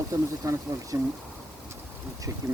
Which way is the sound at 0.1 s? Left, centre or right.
Right.